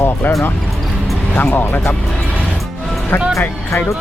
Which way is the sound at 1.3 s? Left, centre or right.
Left.